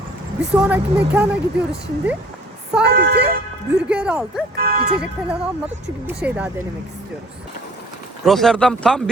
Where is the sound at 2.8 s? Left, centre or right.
Right.